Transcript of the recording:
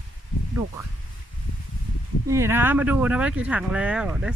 ดก นี่นะคะมาดูนะว่ากี่ถังแล้วได้